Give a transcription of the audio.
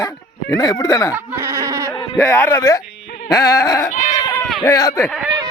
என்ன எப்படி தானே? ஏ யார் அது? ஏ யாத்து.